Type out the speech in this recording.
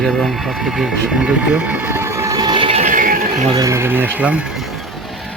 এবং প্রাকৃতিক সৌন্দর্য তোমাদের মাঝে নিয়ে আসলাম।